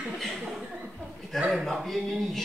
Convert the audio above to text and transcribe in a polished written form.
Které napěněný.